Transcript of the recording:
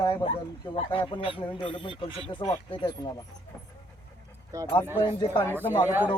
काय बदल किंवा काय आपण यात नवीन डेव्हलपमेंट करू शकतो असं वाटतंय काय कुणाला? आजपर्यंत जे काढणीचं मागं पुढं.